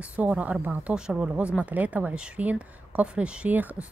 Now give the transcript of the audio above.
الصغرى 14 والعظمى 23، كفر الشيخ.